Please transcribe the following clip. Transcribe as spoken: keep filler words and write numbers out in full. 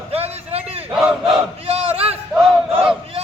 Jagadish Reddy T R S.